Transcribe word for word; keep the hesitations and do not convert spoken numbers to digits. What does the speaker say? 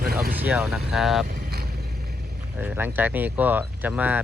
เพิ่น Official นะครับ เออหลังจากนี้ก็จะมา